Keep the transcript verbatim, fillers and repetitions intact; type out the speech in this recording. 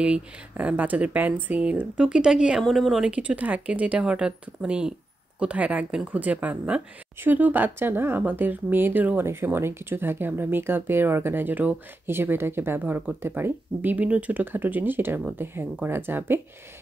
এই বাচ্চাদের পেন্সিল, টুকিটাকি এমন এমন অনেক কিছু থাকে যেটা হঠাৎ মানে কোথায় রাখবেন খুঁজে পান না। শুধু বাচ্চা না, আমাদের মেয়েদেরও অনেক সময় অনেক কিছু থাকে, আমরা মেকআপের অর্গানাইজারও হিসেবে এটাকে ব্যবহার করতে পারি। বিভিন্ন ছোটোখাটো জিনিস এটার মধ্যে হ্যাং করা যাবে।